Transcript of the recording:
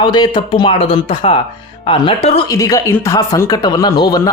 ಯಾವುದೇ ತಪ್ಪು ಮಾಡದಂತಹ ಆ ನಟರು ಇದೀಗ ಇಂತಹ ಸಂಕಟವನ್ನ, ನೋವನ್ನ.